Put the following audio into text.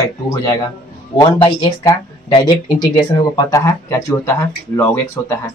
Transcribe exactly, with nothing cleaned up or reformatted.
To हो जाएगा। One by x का डायरेक्ट इंटीग्रेशन हमको पता है क्या चीज होता है, लॉग एक्स होता है।